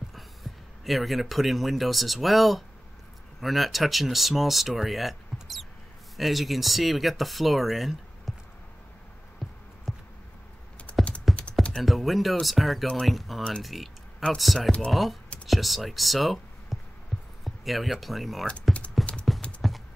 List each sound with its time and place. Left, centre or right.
0.1 s speech: centre
9.4 s music: centre
9.9 s a sound: centre
10.9 s computer keyboard: centre
11.3 s typing: centre
11.8 s speech: centre
17.1 s a sound: centre
17.5 s a sound: centre
18.0 s speech: centre
18.5 s speech: left
19.3 s clip-clop: centre